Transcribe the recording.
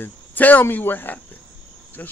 Tell me what happened. Just